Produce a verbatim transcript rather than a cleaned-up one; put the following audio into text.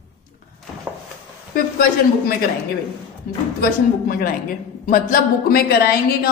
Fifth question book में कराएंगे भाई, fifth question book में कराएंगे, मतलब बुक में कराएंगे।